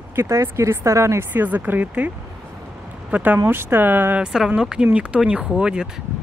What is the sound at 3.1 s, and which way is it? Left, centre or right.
Speech, right.